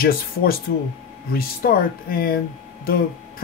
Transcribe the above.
Just forced to restart, and the